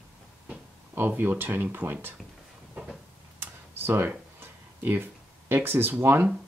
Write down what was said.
of your turning point. So if x is 1,